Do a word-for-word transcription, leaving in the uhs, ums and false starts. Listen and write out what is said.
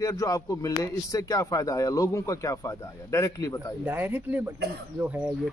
जो आपको मिले, इससे क्या फायदा आया, लोगों का क्या फायदा आया, डायरेक्टली बताइए। डायरेक्टली जो है ये।